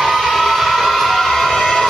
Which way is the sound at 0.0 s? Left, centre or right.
Centre.